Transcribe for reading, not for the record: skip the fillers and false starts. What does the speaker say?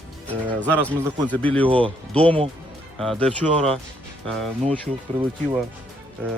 Зараз ми знаходимося біля його дому, де вчора ночі прилетіла.